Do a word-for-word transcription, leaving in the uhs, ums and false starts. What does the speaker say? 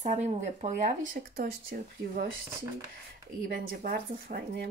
Czasami mówię, pojawi się ktoś cierpliwości i będzie bardzo fajnie.